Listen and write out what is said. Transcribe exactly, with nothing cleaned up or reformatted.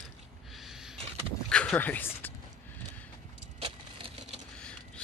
Christ.